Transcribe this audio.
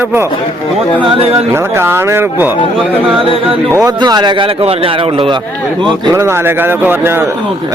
ഇപ്പോ നിങ്ങളെ കാണുകയാണ് ഇപ്പോ. പോത്ത് നാലേകാലൊക്കെ പറഞ്ഞ ആരാ കൊണ്ടുപോവാ? നിങ്ങള് നാലേകാലൊക്കെ പറഞ്ഞ.